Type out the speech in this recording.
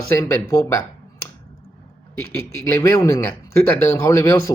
เส้นเป็นพวกแบบ อีกเลเวลหนึ่งอ่ะคือแต่เดิมเขาเลเวล